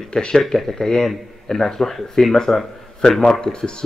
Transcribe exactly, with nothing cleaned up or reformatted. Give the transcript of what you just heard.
كشركة ككيان انها تروح فين مثلا في ال market، في السوق.